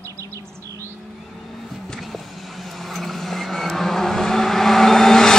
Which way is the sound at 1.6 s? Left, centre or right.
Centre.